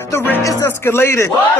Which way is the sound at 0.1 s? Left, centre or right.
Left.